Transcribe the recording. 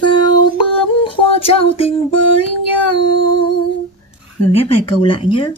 Sao bướm hoa trao tình với nhau. Hương ghép hai câu lại nhé.